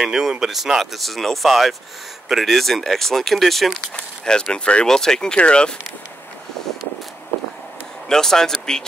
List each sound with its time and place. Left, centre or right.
0.0 s speech: centre
3.9 s speech: centre
8.1 s speech: centre